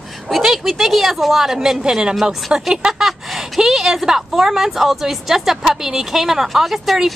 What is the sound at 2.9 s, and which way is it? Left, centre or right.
Speech, centre.